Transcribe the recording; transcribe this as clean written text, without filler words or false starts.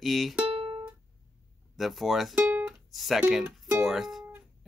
E, the fourth, second, fourth,